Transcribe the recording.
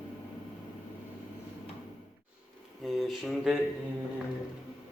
Şimdi.